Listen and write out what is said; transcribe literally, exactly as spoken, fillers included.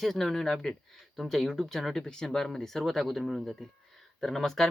असेच नवनवीन अपडेट तुमच्या यूट्यूबच्या नोटिफिकेशन बारमध्ये सर्वात अगोदर मिळून जातील. तर नमस्कार.